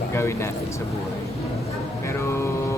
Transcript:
Gawin natin sa buhay. Pero